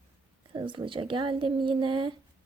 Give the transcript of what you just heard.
Hızlıca geldim yine.